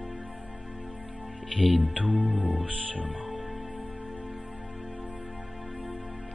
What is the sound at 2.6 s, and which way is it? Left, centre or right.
Speech, right.